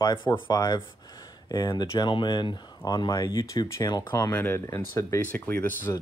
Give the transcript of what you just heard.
545, and the gentleman on my YouTube channel commented and said basically this is a